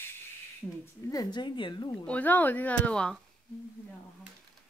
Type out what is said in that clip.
你认真一点录。我知道我正在录啊。